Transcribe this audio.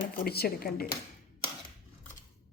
പൊടിച്ചെടുക്കേണ്ടി.